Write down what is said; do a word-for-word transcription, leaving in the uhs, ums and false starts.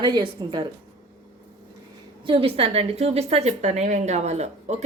చేసుకుంటారు. చూపిస్తాను రండి, చూపిస్తా చెప్తాను ఏమేం కావాలో. ఓకే.